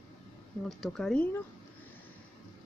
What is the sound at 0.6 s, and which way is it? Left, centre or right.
Speech, centre.